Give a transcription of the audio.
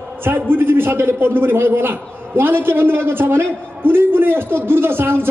सायद बुद्धिजीवी साथीहरूले पढ्नु पनि भएको होला। उहाँले के भन्नुभएको छ भने कुनै कुनै यस्तो दुर्दशा आउँछ।